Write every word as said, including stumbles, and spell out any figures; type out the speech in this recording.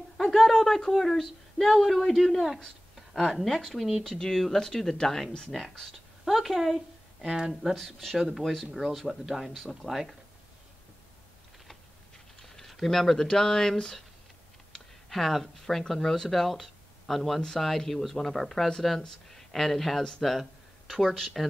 I've got all my quarters. Now what do I do next? Uh, next we need to do, let's do the dimes next. Okay. And let's show the boys and girls what the dimes look like. Remember, the dimes have Franklin Roosevelt on one side. He was one of our presidents, and it has the torch and